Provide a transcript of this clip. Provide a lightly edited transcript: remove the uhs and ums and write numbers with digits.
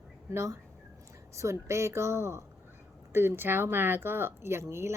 เนาะ ส่วนเป้ก็ ตื่นเช้ามาก็อย่างนี้